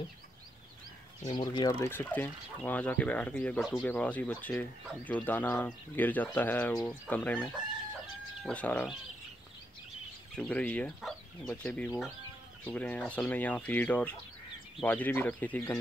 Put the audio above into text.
ये मुर्गी आप देख सकते हैं वहाँ जाके बैठ गई है गट्टू के पास ही। बच्चे जो दाना गिर जाता है वो कमरे में, वो सारा चुग रही है, बच्चे भी वो चुग रहे हैं। असल में यहाँ फीड और बाजरी भी रखी थी।